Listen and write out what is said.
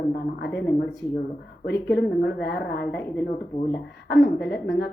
എന്താണോ അതേ നിങ്ങൾ ചെയ്യുള്ളൂ. ഒരിക്കലും നിങ്ങൾ വേറൊരാളുടെ ഇതിലോട്ട് പോവില്ല. അന്ന് മുതൽ നിങ്ങൾക്ക്.